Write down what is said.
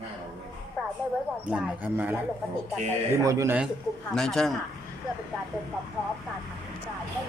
ปรายไม่ไว้วางใจ นั่นนะครับมาแล้ว และลงมติกันใน รีโมทอยู่ไหน 10กุมภาพันธ์ นายช่าง ค่ะเพื่อเป็นการเตรียมความพร้อมการอภิปรายไม่